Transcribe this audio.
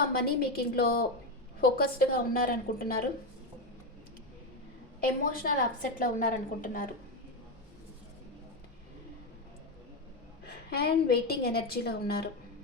Money మేకింగ్లో ఫోకస్డ్గా ఉన్నారనుకుంటున్నారు. Emotional అప్సెట్లో ఉన్నారనుకుంటున్నారు. And waiting ఎనర్జీలో ఉన్నారు.